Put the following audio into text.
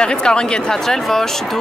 Տեղից կարող ենք ենթադրել, որ դուք